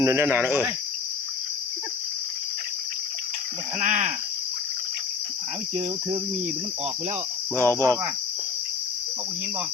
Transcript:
นั่นน่ะ เออ บ้าน่า หาไม่เจอ เธอไม่มี หรือมันออกไปแล้ว ไม่ออกบอก เอาหินบ่